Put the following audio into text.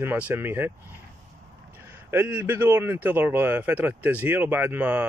ما نسميها. البذور ننتظر فترة التزهير، وبعد ما.